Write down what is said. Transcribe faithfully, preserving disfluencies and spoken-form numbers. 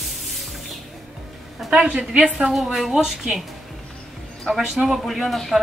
А также две столовые ложки овощного бульона в порошке.